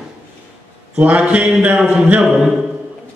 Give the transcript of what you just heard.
For I came down from heaven.